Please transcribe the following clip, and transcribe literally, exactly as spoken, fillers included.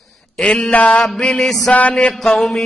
الا بلسان قومه۔